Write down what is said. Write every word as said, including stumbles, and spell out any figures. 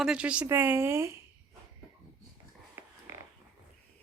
보내주시네.